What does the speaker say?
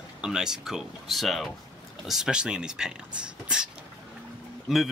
I'm nice and cool. So, especially in these pants. Moving.